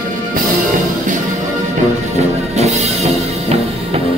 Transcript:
(no speech)